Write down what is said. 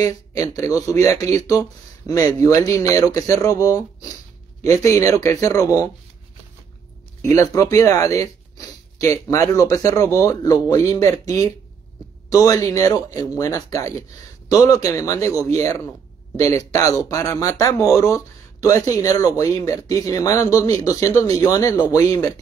Entregó su vida a Cristo, me dio el dinero que se robó, y este dinero que él se robó y las propiedades que Mario López se robó, lo voy a invertir todo el dinero en buenas calles. Todo lo que me mande gobierno del estado para Matamoros, todo ese dinero lo voy a invertir. Si me mandan 200 millones, lo voy a invertir.